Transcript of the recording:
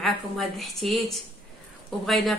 معكم هاد الحتيت وبغينا.